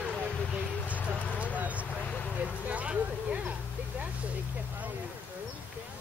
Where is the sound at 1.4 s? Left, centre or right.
Right.